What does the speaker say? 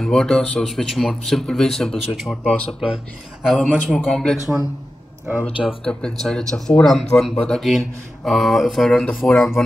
Inverter, so switch mode, simple, very simple switch mode power supply. I have a much more complex one which I've kept inside. It's a 4 amp one, but again, if I run the 4 amp one